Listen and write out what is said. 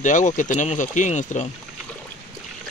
De agua que tenemos aquí en nuestra.